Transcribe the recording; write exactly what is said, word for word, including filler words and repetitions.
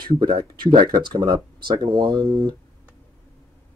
Two die, two die cuts coming up. Second one.